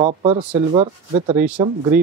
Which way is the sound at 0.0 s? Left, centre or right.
Centre.